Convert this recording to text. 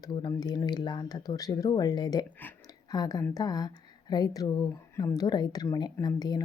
ನಮ್ಮದೇನು ಇಲ್ಲ ಅಂತ ತೋರಿಸಿದ್ರು ಒಳ್ಳೆಯದೇ. ಹಾಗಂತ ರೈತರು, ನಮ್ಮದು ರೈತ್ರ ಮನೆ, ನಮ್ಮದೇನು.